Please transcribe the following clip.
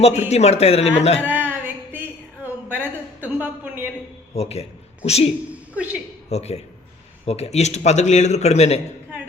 ತುಂಬ ಪ್ರೀತಿ ಮಾಡ್ತಾ ಇದ್ದಾರೆ ನಿಮ್ಮನ್ನ. ಆ ಥರ ವ್ಯಕ್ತಿ ಬರೋದು ತುಂಬ ಪುಣ್ಯನೇ. ಓಕೆ, ಖುಷಿ. ಖುಷಿ. ಓಕೆ ಓಕೆ ಎಷ್ಟು ಪದಗಳು ಹೇಳಿದ್ರು ಕಡಿಮೆನೆ.